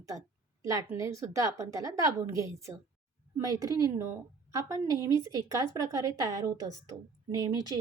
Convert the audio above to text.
लाटणेसुद्धा आपण त्याला दाबून घ्यायचं. मैत्रिणींनो, आपण नेहमीच एकाच प्रकारे तयार होत असतो. नेहमीची.